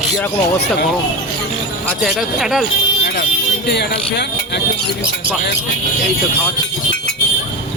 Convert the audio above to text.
যেরকম অবস্থা গরম। আচ্ছা, এটা অ্যাডাল্ট? অ্যাডাল্ট, তিনটেই অ্যাডাল্ট পেয়ার, একদম ব্রিডিং পেয়ার। এই তো খাওয়াচ্ছে কি সুন্দর।